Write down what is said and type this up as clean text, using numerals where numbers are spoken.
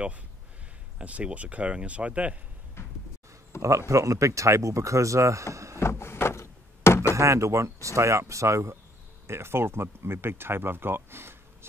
Off and see what's occurring inside there. I've had to put it on the big table because the handle won't stay up, so it'll fall off my big table I've got. So